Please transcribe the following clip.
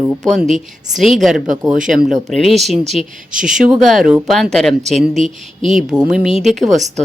రూపొంది స్త్రీ గర్భకోశంలో ప్రవేశించి శిశువుగా రూపాంతరం చెంది ఈ భూమి మీదకి వస్తుంది.